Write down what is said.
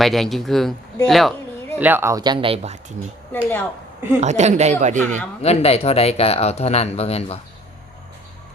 ใบแดงจึ่งครึ่ง แดง แล้ว อีหลีเด้ แล้วเอาจังใดบาดทีนี้ นั่นแล้ว เอาจังใดบาดทีนี้ เงินได้เท่าใดก็เอาเท่านั้นบ่แม่นบ่?